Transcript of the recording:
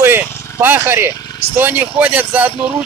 Пахари, что они ходят за одну ручку.